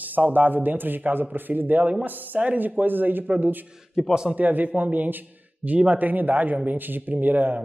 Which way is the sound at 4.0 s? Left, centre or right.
Centre.